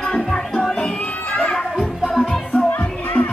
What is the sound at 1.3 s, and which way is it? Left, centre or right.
Children playing, left.